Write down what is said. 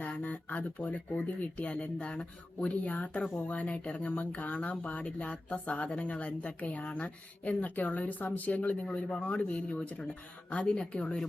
അതുപോലെ കൊതി കിട്ടിയാൽ എന്താണ്, ഒരു യാത്ര പോകാനായിട്ട് ഇറങ്ങുമ്പം കാണാൻ പാടില്ലാത്ത സാധനങ്ങൾ എന്തൊക്കെയാണ് എന്നൊക്കെയുള്ള ഒരു സംശയങ്ങൾ നിങ്ങൾ ഒരുപാട് പേര് ചോദിച്ചിട്ടുണ്ട്. അതിനൊക്കെയുള്ള ഒരു